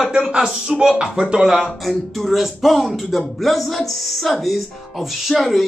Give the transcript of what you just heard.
Ate ŋu asubɔ Aƒetɔ la. And to respond to the blessed service of sharing.